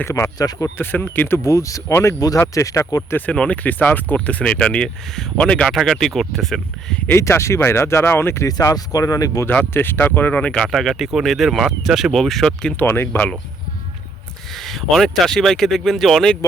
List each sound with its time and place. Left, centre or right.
0.0 s speech: left
0.3 s speech: left
0.8 s speech: left
1.5 s speech: left
3.3 s speech: left
5.7 s speech: centre
7.2 s speech: left
8.4 s speech: left
9.7 s speech: left
10.7 s speech: centre
12.8 s speech: left
14.5 s speech: centre